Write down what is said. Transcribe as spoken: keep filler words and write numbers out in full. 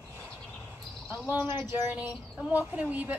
Along our journey and walking a wee bit.